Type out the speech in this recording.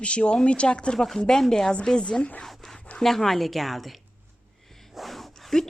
Bir şey olmayacaktır. Bakın bembeyaz bezim ne hale geldi.